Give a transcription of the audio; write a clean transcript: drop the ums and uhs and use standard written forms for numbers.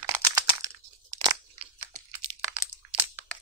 (no speech)